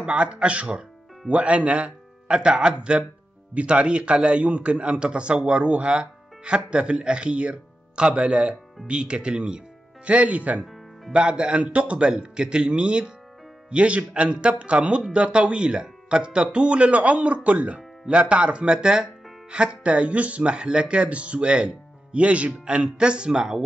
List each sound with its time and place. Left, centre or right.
0.0 s a man's voice: right
10.0 s a man's voice: right